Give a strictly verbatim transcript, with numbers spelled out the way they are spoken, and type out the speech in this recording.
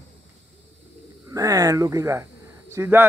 Man, look at that. See that?